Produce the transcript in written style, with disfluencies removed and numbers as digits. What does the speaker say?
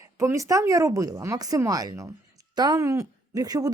По містам я робила максимально. Там, якщо буду.